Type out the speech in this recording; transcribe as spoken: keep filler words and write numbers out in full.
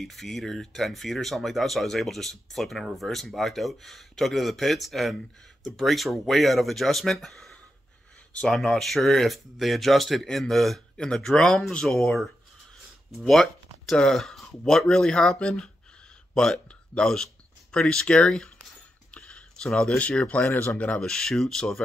Feet or ten feet or something like that. So I was able to just flip it in reverse and backed out. Took it to the pits, and the brakes were way out of adjustment. So I'm not sure if they adjusted in the in the drums or what uh, what really happened, but that was pretty scary. So now this year plan is I'm gonna have a chute. So if